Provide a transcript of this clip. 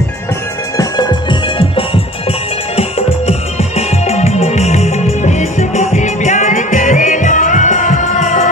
यीशु के प्यार करेला।